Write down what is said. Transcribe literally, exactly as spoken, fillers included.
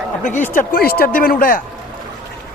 আপনি কি start start দিবেন উঠায়া?